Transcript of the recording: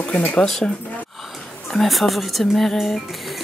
Kunnen passen. En mijn favoriete merk.